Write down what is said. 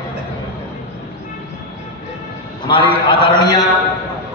हमारी आदरणीय।